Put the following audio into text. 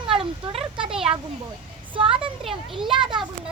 തുടർക്കഥയാകുമ്പോൾ, സ്വാതന്ത്ര്യം ഇല്ലാതാകുന്ന.